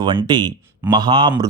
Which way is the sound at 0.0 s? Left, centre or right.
Centre.